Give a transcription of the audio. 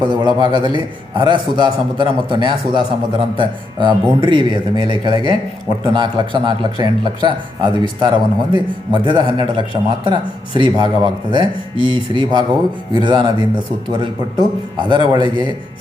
ಒಳಭಾಗದಲ್ಲಿ ಅರ ಸುಧಾ ಸಮುದ್ರ ಮತ್ತು ನ್ಯಾ ಸುಧಾ ಸಮುದ್ರ ಅಂತ ಬೌಂಡ್ರಿ ಇವೆ. ಅದು ಮೇಲೆ ಕೆಳಗೆ ಒಟ್ಟು 4 ಲಕ್ಷ, 4 ಲಕ್ಷ, 8 ಲಕ್ಷ ಅದು ವಿಸ್ತಾರವನ್ನು ಹೊಂದಿ ಮಧ್ಯದ 12 ಲಕ್ಷ ಮಾತ್ರ ಶ್ರೀಭಾಗವಾಗ್ತದೆ. ಈ ಶ್ರೀಭಾಗವು ವಿರಜಾ ನದಿಯಿಂದ ಸುತ್ತುವರಿಯಲ್ಪಟ್ಟು ಅದರ ಒಳಗೆ.